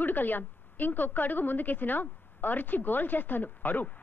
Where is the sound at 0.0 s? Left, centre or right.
Left.